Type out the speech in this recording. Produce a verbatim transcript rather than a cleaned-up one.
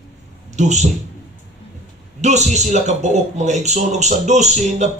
Dose. Dose sila kabuok, mga igsoon, ug sa dose na.